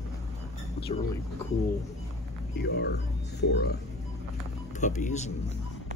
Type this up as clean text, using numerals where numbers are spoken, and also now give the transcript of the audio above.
Those are really cool ER for puppies and.